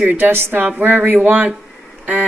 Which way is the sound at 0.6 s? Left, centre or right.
Right.